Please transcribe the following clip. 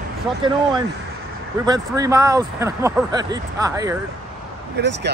Trucking on. We went 3 miles and I'm already tired. Look at this guy.